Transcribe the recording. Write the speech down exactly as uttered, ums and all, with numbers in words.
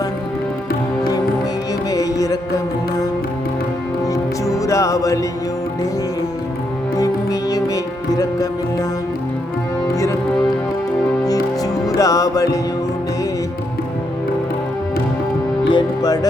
இம்மியுமே இரக்கமில்லா இச்சூறாவளியோடே இம்மியுமே இரக்கமில்லா இர இச்சூறாவளியோடே என் பட.